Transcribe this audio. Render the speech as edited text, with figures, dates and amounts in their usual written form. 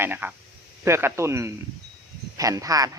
นะครับ เพื่อกระตุ้น แผ่นธาตุ